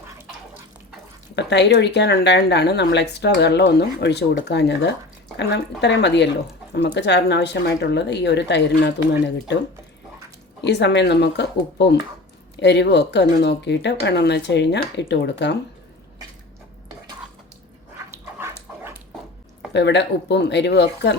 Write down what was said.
അപ്പോൾ തൈര് ഒഴിക്കാനുണ്ടായതുകൊണ്ടാണ് നമ്മൾ എക്സ്ട്രാ വെള്ളമൊന്നും ഒഴിച്ചു കൊടുക്കാഞ്ഞത്. കാരണം ഇത്രയും മതിയല്ലോ, നമുക്ക് ചാറിനാവശ്യമായിട്ടുള്ളത് ഈ ഒരു തൈരിനകത്തുനിന്ന് തന്നെ കിട്ടും. ഈ സമയം നമുക്ക് ഉപ്പും എരിവും ഒക്കെ ഒന്ന് നോക്കിയിട്ട് വേണമെന്ന് വെച്ച് കഴിഞ്ഞാൽ ഇട്ട് കൊടുക്കാം. അപ്പോൾ ഇവിടെ ഉപ്പും എരിവും ഒക്കെ